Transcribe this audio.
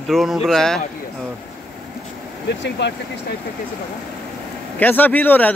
Drone उड़ रहा है। और लिपसिंग पार्ट का किस टाइप का कैसे पता? कैसा फील हो रहा है?